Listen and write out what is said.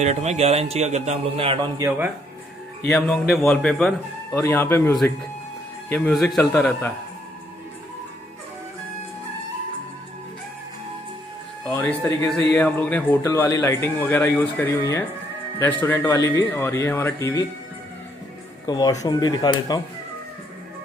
मेरठ में 11 इंची का गद्दा हम लोग ने ऐड ऑन किया हुआ है। ये हम लोग ने वॉलपेपर और यहाँ पे म्यूज़िक, ये म्यूज़िक चलता रहता है। और इस तरीके से ये हम लोग ने होटल वाली लाइटिंग वगैरह यूज़ करी हुई है, रेस्टोरेंट वाली भी। और ये हमारा टीवी को वॉशरूम भी दिखा देता हूँ।